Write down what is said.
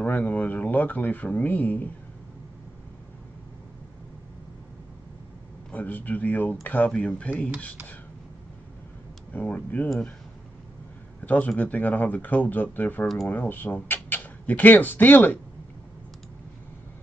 Randomizer. Luckily for me, I just do the old copy and paste, and we're good. It's also a good thing I don't have the codes up there for everyone else, so you can't steal it.